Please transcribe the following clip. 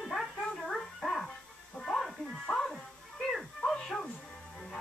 Back down to earth fast. The thought of being a father. Here, I'll show you.